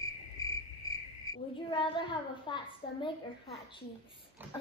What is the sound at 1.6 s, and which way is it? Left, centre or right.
A child's voice, centre.